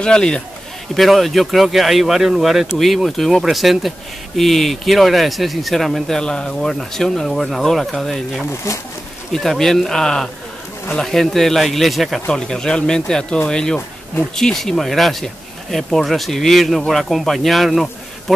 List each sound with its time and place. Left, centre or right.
0.0 s speech: centre
0.9 s speech: centre
8.7 s speech: left
9.3 s speech: centre
12.3 s speech: centre